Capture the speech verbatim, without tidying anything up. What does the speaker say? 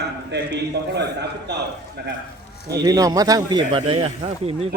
แต่ปี สองพันห้าร้อยสามสิบเก้า นะครับ พี่น้องมาทางพี่บัดใดอะทางพี่มี